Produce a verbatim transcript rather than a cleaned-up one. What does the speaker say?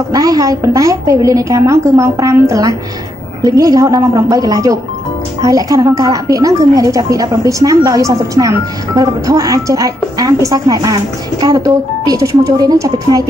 ដែរហើយប៉ុន្តែពេលវេលានៃការម៉ោងគឺម៉ោងប្រាំកន្លះល្ងាចរហូតដល់ម៉ោងប្រាំបីកន្លះយប់ហើយលក្ខខណ្ឌក្នុងការដាក់ពាក្យហ្នឹងគឺមានអាយុចាប់ពីដប់ប្រាំពីរឆ្នាំដល់អាយុសាមសិបឆ្នាំកម្រិតវប្បធម៌អាចចេះអាចអានភាសាខ្មែរបានការទទួលពាក្យចុះឈ្មោះចូលរៀនហ្នឹងចាប់ពីថ្ងៃ។